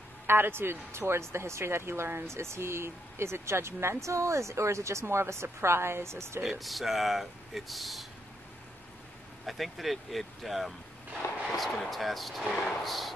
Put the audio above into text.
Attitude towards the history that he learns? Is it judgmental, or is it just more of a surprise as to? It's. I think that it is going to test his.